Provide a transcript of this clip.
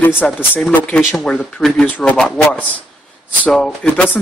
Is at the same location where the previous robot was. So it doesn't